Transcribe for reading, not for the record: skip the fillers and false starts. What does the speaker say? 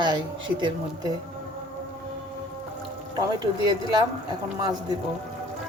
শীতের মধ্যে। টমেটো দিয়ে দিলাম, এখন মাছ দিব।